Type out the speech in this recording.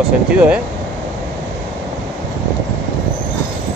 Sentido, ¿eh?